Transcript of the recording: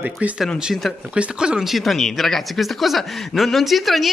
Beh, questa non c'entra, questa cosa non c'entra niente, ragazzi, questa cosa non c'entra niente.